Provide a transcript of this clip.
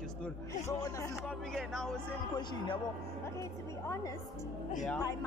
Your story. So wena sisi wami ke nawe, same question, yabo. Okay, to be honest, I